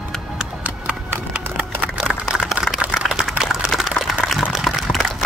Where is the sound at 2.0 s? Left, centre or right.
Centre.